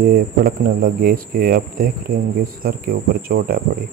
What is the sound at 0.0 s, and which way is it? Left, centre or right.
Speech, right.